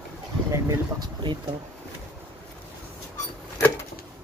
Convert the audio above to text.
May mailbox po rito.